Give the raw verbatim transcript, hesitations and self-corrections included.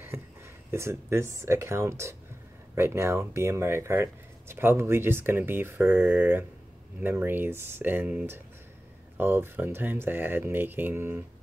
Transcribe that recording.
This is this account right now, B M Mario Kart, it's probably just gonna be for memories and all the fun times I had making.